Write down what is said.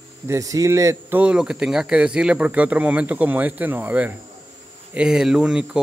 Decirle todo lo que tengas que decirle, porque otro momento como este no, a ver, es el único.